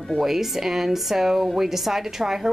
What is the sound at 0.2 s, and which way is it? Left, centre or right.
A woman's voice, centre.